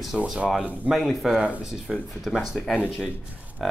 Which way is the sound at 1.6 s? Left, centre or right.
Centre.